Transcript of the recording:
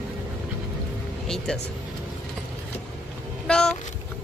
Haters. No.